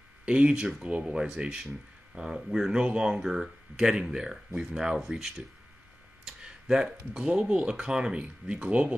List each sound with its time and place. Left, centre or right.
0.2 s speech: right